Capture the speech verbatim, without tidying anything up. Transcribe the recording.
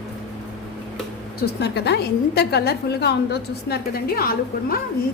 చూస్తున్నారు కదా ఎంత కలర్ఫుల్గా ఉందో చూస్తున్నారు కదండి ఆలు కుర్మా.